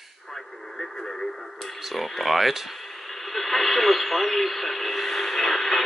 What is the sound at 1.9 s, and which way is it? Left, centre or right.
Speech, centre.